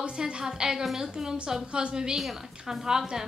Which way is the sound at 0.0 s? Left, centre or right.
Centre.